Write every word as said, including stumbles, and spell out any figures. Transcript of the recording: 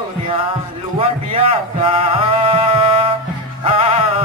Dunia luar biasa. Ah.